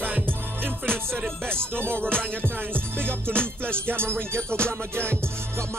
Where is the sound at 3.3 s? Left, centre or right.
Left.